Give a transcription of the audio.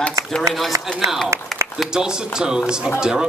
That's very nice. And now, the dulcet tones of Dara.